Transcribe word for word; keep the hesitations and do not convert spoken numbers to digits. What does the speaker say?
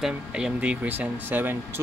A M D Ryzen seven.